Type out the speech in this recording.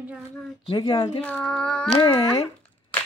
Ne geldi? Ya. Ne?